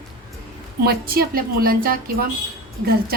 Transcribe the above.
मच्छी आपल्या मुलांच्या किंवा घरच्या.